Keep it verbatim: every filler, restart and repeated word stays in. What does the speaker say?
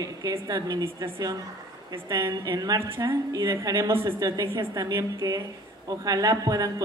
Que esta administración está en, en marcha y dejaremos estrategias también que ojalá puedan.